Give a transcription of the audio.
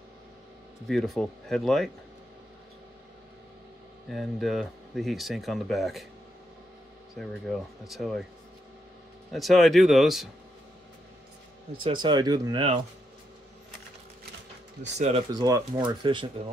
Beautiful headlight. And the heatsink on the back. So there we go. That's how I do those. That's how I do them now. This setup is a lot more efficient than